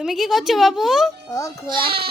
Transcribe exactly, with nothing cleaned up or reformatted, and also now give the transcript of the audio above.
তুমি কি করছো বাবু? ও ঘোড়া।